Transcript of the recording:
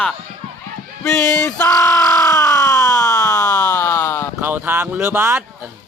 วีซ่า เข้าทางเลอบาส